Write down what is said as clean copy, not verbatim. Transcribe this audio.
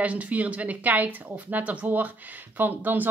2024 kijkt of net daarvoor, van dan zal